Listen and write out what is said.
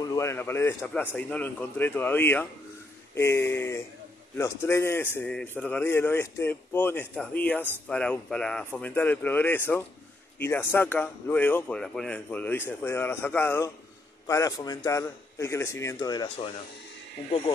Lugar en la pared de esta plaza y no lo encontré todavía. Los trenes, el ferrocarril del oeste pone estas vías para fomentar el progreso y las saca luego, porque las pone, porque lo dice después de haberlas sacado, para fomentar el crecimiento de la zona. Un poco.